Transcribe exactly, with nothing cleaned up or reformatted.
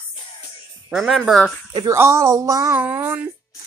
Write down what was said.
Remember, if you're all alone,